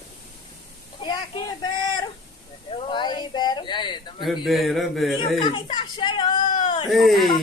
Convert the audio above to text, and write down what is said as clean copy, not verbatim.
E aqui, Beiro. Aí, Beiro. E aí, tamo aqui. É Beiro, é Beiro. E o carrinho tá cheio hoje. Ei.